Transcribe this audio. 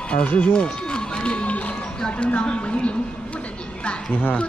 二师兄，你看。